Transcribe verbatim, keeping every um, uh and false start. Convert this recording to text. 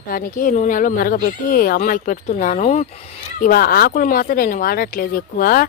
దానికి నూనెలో మరగపెట్టి అమ్మాయికి పెడుతున్నాను. ఇవి ఆకులు మాత్రం నేను వాడట్లేదు ఎక్కువ.